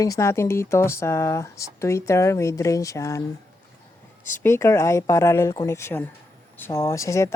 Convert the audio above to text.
Natin dito sa tweeter, mid-range and speaker ay parallel connection. So, siset.